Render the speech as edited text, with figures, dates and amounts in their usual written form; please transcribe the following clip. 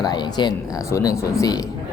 อะไรอย่างเช่น0104